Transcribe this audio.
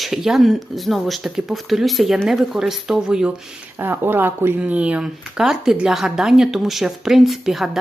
Я знову ж таки повторюся, я не використовую оракульні карти для гадання, тому що я, в принципі, гадаю.